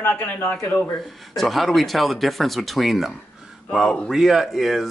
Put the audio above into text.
Not going to knock it over. So how do we tell the difference between them? Well, Rhea is